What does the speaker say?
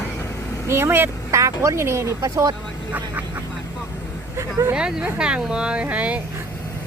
นี่ไม่เฮ็ดตาคนอยู่นี่นี่ประชด เดี๋ยวจะไปข้างหมอให้